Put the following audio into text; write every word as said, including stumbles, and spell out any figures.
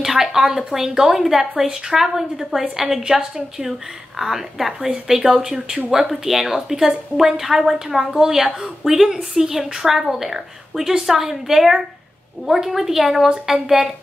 Ty on the plane, going to that place, traveling to the place, and adjusting to um, that place that they go to to work with the animals. Because when Ty went to Mongolia, we didn't see him travel there. We just saw him there working with the animals and then